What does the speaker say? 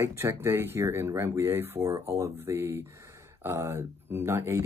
Bike check day here in Rambouillet for all of the 80